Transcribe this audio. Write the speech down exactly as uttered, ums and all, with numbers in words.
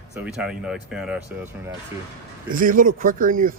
So we trying to, you know, expand ourselves from that too. Is he a little quicker than you